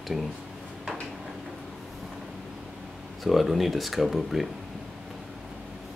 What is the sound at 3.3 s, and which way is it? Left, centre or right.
Speech, centre.